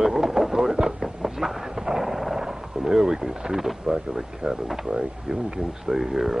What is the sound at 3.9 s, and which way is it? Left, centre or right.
Speech, centre.